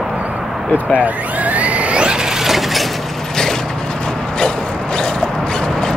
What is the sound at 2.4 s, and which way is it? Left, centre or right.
Mechanisms, centre.